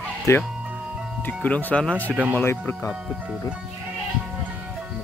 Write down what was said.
Itu ya. Di gunung sana sudah mulai berkabut turun.